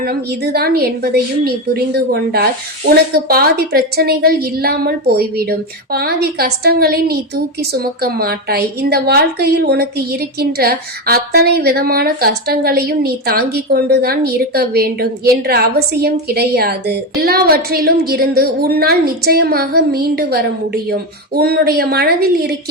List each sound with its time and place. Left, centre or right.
0.0 s a woman's voice: right